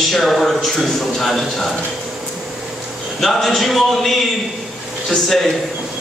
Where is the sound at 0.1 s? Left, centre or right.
Centre.